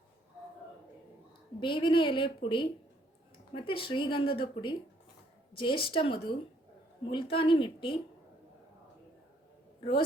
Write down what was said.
ಬೇವಿನ ಎಲೆ ಪುಡಿ ಮತ್ತು ಶ್ರೀಗಂಧದ ಪುಡಿ, ಜ್ಯೇಷ್ಠ ಮಧು, ಮುಲ್ತಾನಿ ಮಿಟ್ಟಿ, ರೋಸ್.